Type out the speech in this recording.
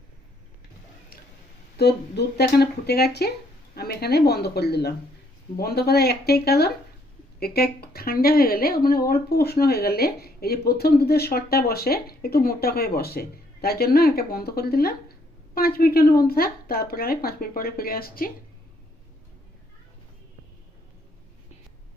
তো দুধটা এখানে ফুটে গেছে, আমি এখানে বন্ধ করে দিলাম। বন্ধ করার একটাই কারণ, এটা একটু ঠান্ডা হয়ে গেলে, মানে অল্প উষ্ণ হয়ে গেলে এই যে প্রথম দুধের সরটা বসে একটু মোটা হয়ে বসে, তাই জন্য এটা বন্ধ করে দিলাম। 5 মিনিট জন্য বন্ধ থাক, তারপরে আমি 5 মিনিট পরে ফিরে আসছি।